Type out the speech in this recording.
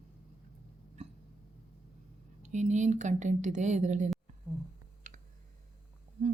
ಏನೇನು ಕಂಟೆಂಟ್ ಇದೆ ಇದರಲ್ಲಿ.